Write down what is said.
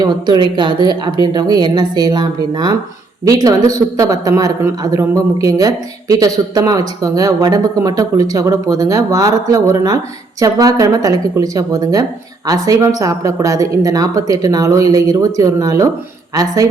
ஒத்துழைக்காது அப்படின்றவங்க என்ன செய்யலாம் அப்படின்னா, வீட்டில் வந்து சுத்த பத்தமாக இருக்கணும். அது ரொம்ப முக்கியங்க. வீட்டை சுத்தமாக வச்சுக்கோங்க. உடம்புக்கு மட்டும் குளித்தா கூட போதுங்க. வாரத்தில் ஒரு நாள் செவ்வாய்க்கிழமை தலைக்கு குளித்தா போதுங்க. அசைவம் சாப்பிடக்கூடாது. இந்த 48 நாளோ இல்லை 21 நாளோ அசைவம்.